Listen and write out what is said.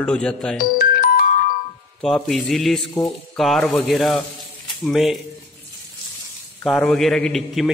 हो जाता है। तो आप इजीली इसको कार वगैरह की डिक्की में।